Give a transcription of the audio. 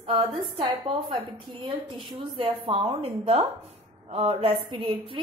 This type of epithelial tissues, they are found in the respiratory.